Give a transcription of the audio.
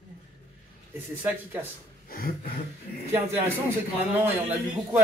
Et c'est ça qui casse. Ce qui est intéressant, c'est que maintenant, et on a vu beaucoup.